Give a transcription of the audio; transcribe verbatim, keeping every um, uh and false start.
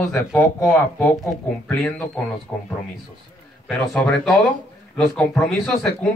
De poco a poco cumpliendo con los compromisos. Pero sobre todo, los compromisos se cumplen.